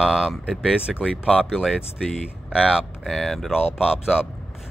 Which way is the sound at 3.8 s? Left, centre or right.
Centre.